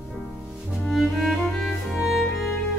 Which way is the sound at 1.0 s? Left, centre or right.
Centre.